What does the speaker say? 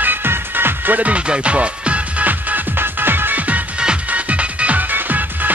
Where the DJ Fox?